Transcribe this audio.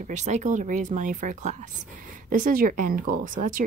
Cycle to raise money for a class. This is your end goal. So that's your